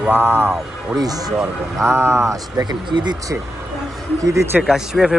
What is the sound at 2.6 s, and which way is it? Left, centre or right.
Speech, right.